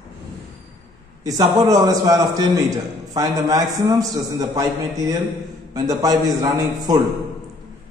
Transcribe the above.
Is supported over a span of 10 meter. Find the maximum stress in the pipe material when the pipe is running full.